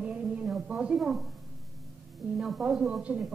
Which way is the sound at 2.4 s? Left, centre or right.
Centre.